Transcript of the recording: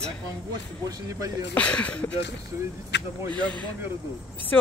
Я к вам в гости больше не поеду. Ребята, все, идите домой, я в номер иду. Все.